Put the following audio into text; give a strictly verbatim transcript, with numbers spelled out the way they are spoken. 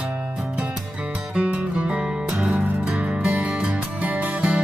(no speech)